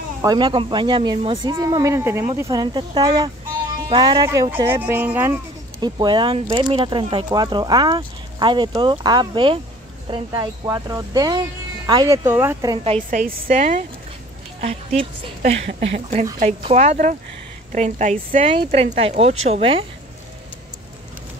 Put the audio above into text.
Hoy me acompaña mi hermosísimo. Miren, tenemos diferentes tallas para que ustedes vengan y puedan ver. Mira, 34A, hay de todo, A, B, 34D, hay de todas, 36C, tips, 34, 36, 38B.